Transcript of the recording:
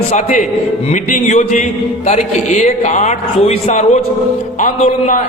સાથે મીટિંગ યોજી તારીખ 1/8/24ના રોજ આંદોલનના.